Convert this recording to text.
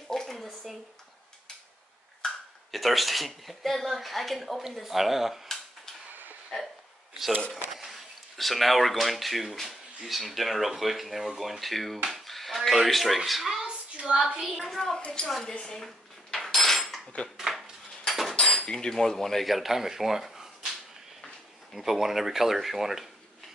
Open this thing. You thirsty? Dad, look, I can open this. I know. So now we're going to eat some dinner real quick, and then we're going to color Easter eggs. I draw a picture on this thing. Okay. You can do more than one egg at a time if you want. You can put one in every color if you wanted.